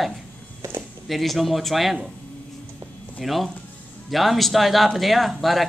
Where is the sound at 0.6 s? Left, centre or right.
Right.